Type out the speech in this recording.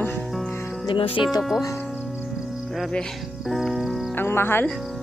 Limonsito ko. Grabe. Ang mahal.